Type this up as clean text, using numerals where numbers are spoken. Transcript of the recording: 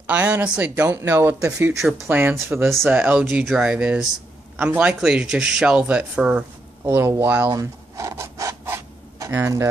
I honestly don't know what the future plans for this LGDrive is. I'm likely to just shelve it for a little while and